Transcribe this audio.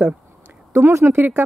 То можно перекопать.